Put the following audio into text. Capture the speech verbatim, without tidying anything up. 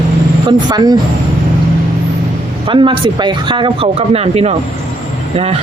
เพิ่นฝัน ฝันมักสิไปค่ากับเขาวกับน้ำพี่น้อง นะ